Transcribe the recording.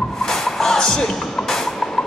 Shit.